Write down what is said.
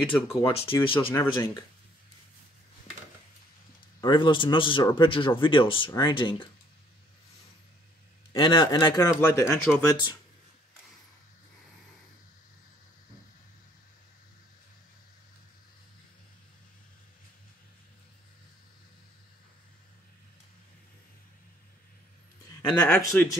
YouTube could watch TV shows and everything. Or even listen to music or pictures or videos or anything. And I kind of like the intro of it. And I actually